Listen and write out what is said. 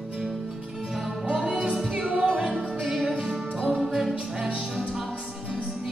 Keep our waters pure and clear. Don't let trash or toxins.